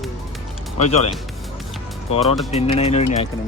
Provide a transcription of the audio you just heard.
ഒഴിച്ചോളെ. Parotta തിന്നണതിനൊരു നേക്കണം.